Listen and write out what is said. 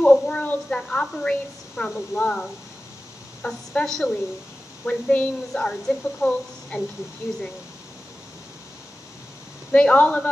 A world that operates from love, especially when things are difficult and confusing. May all of